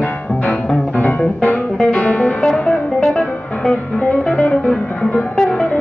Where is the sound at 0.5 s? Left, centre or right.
Left.